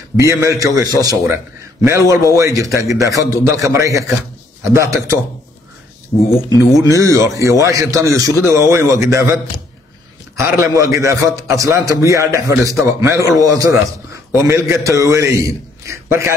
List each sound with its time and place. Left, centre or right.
0.3 s a man's voice: centre
6.8 s a man's voice: centre
10.4 s a man's voice: centre